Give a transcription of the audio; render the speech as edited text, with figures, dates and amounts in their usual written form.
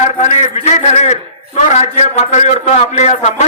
अर्थाने विजय ठरेल तो राज्य पातळीवर तो आपल्या या संभाजी.